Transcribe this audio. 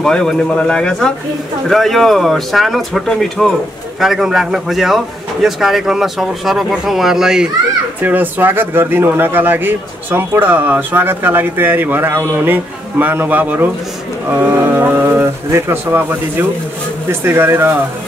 भयो भन्ने मलाई लागेको छ। र यो सानो छोटो मिठो कार्यक्रम राख्न खोजे हो। यस कार्यक्रममा सर्वप्रथम उहाँहरूलाई चाहिँ एउटा स्वागत गरिदिनु हुनका लागि सम्पूर्ण स्वागतका लागि तयारी भएर आउनुहुने महानुभावहरू, रेडक्रस सभापतिज्यू, त्यस्तै गरेर।